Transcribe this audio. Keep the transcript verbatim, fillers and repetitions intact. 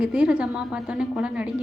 தீரஜ் அம்மா பார்த்தோன்னே கொலை நடுங்கி.